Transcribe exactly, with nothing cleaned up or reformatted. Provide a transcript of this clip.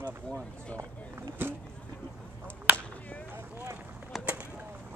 Up one, so.